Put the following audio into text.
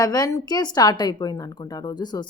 7కే start అయిపోయింది అనుకుంటా ఆ రోజు. సో,